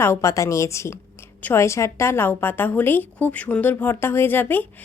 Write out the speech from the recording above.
লাউ পাতা নিয়েছি। 6-7টা লাউ পাতা হলেই খুব সুন্দর ভর্তা হয়ে যাবে।